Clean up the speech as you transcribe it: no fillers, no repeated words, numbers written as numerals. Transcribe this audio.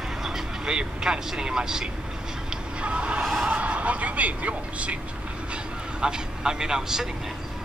But you're kind of sitting in my seat. What do you mean, your seat? I mean, I was sitting there.